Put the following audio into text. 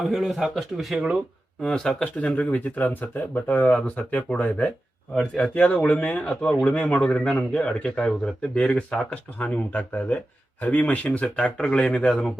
ನಾವು ಹೇಳುವ ಸಾಕಷ್ಟು ವಿಷಯಗಳು ಸಾಕಷ್ಟು ಜನರಿಗೆ ವಿಚಿತ್ರ ಅನಿಸುತ್ತೆ, ಬಟ್ ಅದು ಸತ್ಯ ಕೂಡ ಇದೆ. ಅತಿಯಾದ ಉಳುಮೆ ಅಥವಾ ಉಳುಮೆ ಮಾಡೋದ್ರಿಂದ ನಮಗೆ ಅಡಿಕೆಕಾಯಿ ಉದುರುತ್ತೆ, ಬೇರಿಗೆ ಸಾಕಷ್ಟು ಹಾನಿ ಉಂಟಾಗ್ತಾ ಇದೆ. ಹೆವಿ ಮಷಿನ್ಸ್, ಟ್ರ್ಯಾಕ್ಟರ್ಗಳೇನಿದೆ ಅದನ್ನು.